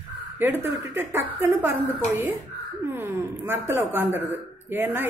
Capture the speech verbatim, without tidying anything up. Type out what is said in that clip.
எடுத்து விட்டுட்டு டக்குன்னு பறந்து போய் மரத்தில் உட்காந்துருது. ஏன்னா